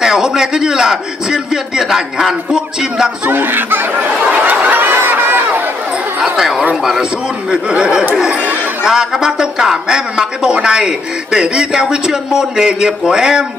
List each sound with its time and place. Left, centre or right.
0.0 s a man's voice: centre
3.3 s speech: right
4.3 s chatter: right
6.2 s a sound: centre
7.5 s speech: centre